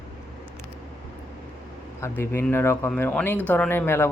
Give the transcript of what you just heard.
আর বিভিন্ন রকমের অনেক ধরনের মেলা।